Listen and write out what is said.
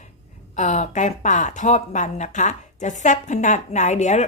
แกงป่าทอดมันนะคะ จะแซ่บขนาดไหนเดี๋ยว